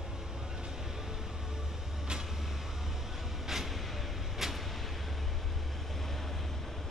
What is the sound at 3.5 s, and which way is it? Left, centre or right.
Vehicle, centre.